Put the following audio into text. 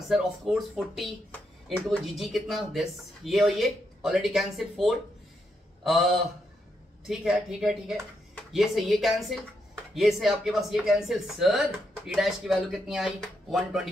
Sir of course 40 into GG कितना, this, ये और ये ऑलरेडी कैंसिल, 4, ठीक है ठीक है ठीक है, ये से ये कैंसिल, ये से आपके पास ये cancel. Sir T dash की वैल्यू कितनी आई, 125।